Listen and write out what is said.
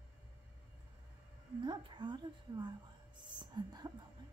I'm not proud of who I was in that moment.